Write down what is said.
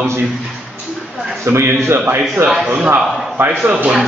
东西？什么颜色？白色，很好，白色混。